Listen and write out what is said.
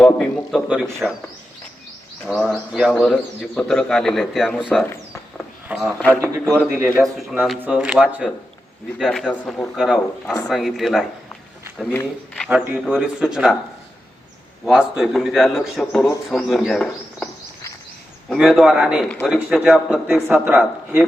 कॉपीमुक्त परीक्षा यावर जे पत्रक आलेलं आहे त्यानुसार हॉल तिकीटवर दिलेल्या सूचनांचं वाचन विद्यार्थ्यांसमोर करावं असं सांगितलेलं आहे. तर मी हॉल तिकीटवरील सूचना वाचतोय, तुम्ही त्या लक्षपूर्वक समजून घ्याव्या. उमेदवाराने परीक्षेच्या प्रत्येक सत्रात हे